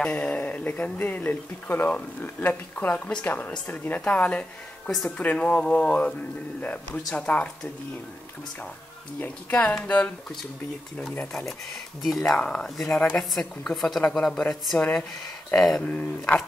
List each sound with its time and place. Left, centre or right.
0.0 s speech: centre
9.2 s speech: centre
12.0 s a woman's voice: centre
15.8 s speech: centre